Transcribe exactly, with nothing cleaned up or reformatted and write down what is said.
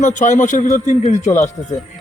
ছয় মাসের ভিতর তিন কেজি চলে আসতেছে।